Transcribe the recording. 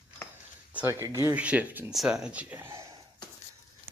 It's like a gear shift inside you.